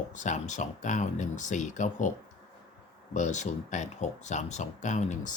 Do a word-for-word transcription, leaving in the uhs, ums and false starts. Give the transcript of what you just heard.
สาม สอง เก้า หนึ่ง สี่ เก้า หก เบอร์ ศูนย์ แปด หก สาม สอง เก้า หนึ่ง